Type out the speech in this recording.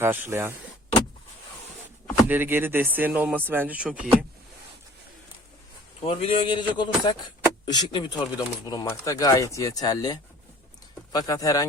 Karşılayan. İleri geri desteğinin olması bence çok iyi. Torpidoya gelecek olursak ışıklı bir torpidomuz bulunmakta. Gayet yeterli. Fakat herhangi